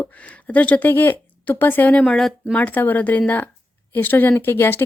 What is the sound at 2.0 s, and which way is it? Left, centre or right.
Speech, centre.